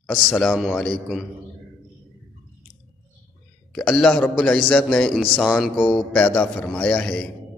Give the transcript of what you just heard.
अस्सलामु अलैकुम। कि अल्लाह रब्बुल इज़्ज़त ने इंसान को पैदा फरमाया है।